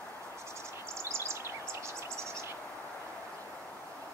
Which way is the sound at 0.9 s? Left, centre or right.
Right.